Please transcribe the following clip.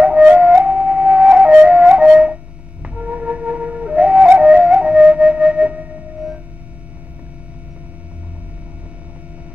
(no speech)